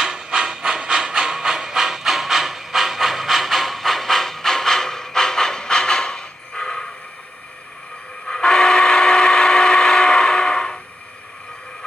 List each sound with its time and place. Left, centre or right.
0.0 s hiss: centre
8.3 s train: centre